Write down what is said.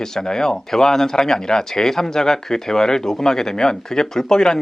계시잖아요. 대화하는 사람이 아니라 제3자가 그 대화를 녹음하게 되면 그게 불법이라는.